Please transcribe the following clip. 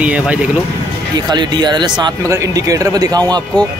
है भाई, देख लो ये खाली DRL है। साथ में अगर इंडिकेटर पर दिखाऊँ आपको।